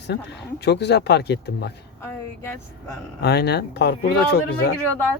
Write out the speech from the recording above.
Tamam. Çok güzel park ettim bak. Ay gerçekten. Aynen. Parkur da çok güzel. Rüyalarıma giriyordu.